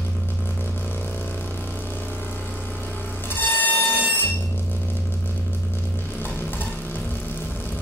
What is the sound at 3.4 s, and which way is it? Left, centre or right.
Vehicle, left.